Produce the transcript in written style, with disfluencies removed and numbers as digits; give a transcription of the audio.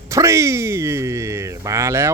Three มาแล้ว